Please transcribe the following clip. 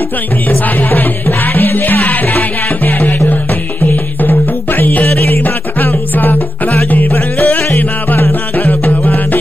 Kan Isa. Uban yari maka amsa, Alhaji balle na ba na garbawa ne.